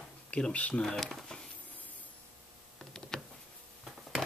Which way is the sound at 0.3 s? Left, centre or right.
Centre.